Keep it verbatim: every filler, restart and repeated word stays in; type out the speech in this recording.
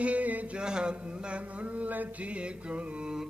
جهنم التي كنتم.